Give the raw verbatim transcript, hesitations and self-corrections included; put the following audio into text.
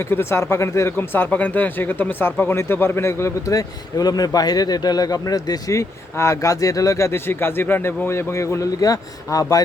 কিন্তু চার পাকা নিতে, এরকম চার পাকা নিতে, সেক্ষেত্রে আপনি চার পাকা নিতে পারবেন এগুলোর ভিতরে। এগুলো আপনার বাইরের, এটা লাগে আপনার দেশি গাজি, এটা লাগে দেশি গাজি ব্র্যান্ড এবং এবং এগুলো লিগা বাইরে।